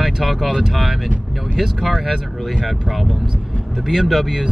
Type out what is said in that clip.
I talk all the time, and you know, his car hasn't really had problems. The BMW is